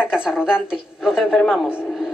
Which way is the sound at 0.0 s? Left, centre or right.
Centre.